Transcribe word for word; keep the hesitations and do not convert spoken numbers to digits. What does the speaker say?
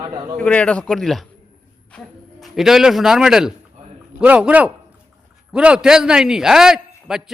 করে এটা চক্কর দিলা। এটা হইলো সোনার মেডেল। ঘুরাও ঘুরাও ঘুরাও, তেজ নাই নি। এই বাচ্চা।